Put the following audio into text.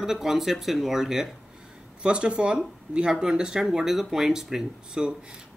The concepts involved here. First of all, we have to understand what is a point spring. So